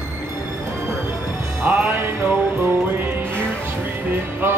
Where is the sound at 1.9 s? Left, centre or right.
Right.